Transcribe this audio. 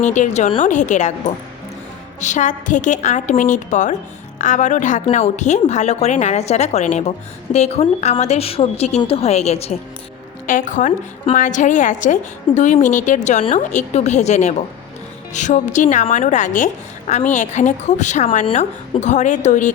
মিনিটের জন্য ঢেকে রাখব। 7 থেকে 8 মিনিট পর আবারও ঢাকনা উঠিয়ে ভালো করে নাড়াচাড়া করে নেব। দেখুন, আমাদের সবজি কিন্তু হয়ে গেছে। এখন মাঝারি আঁচে 2 মিনিটের জন্য একটু ভেজে নেব। সবজি নামানোর আগে আমি এখানে খুব সামান্য ঘরে তৈরি।